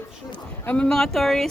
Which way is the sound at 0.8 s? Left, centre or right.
Centre.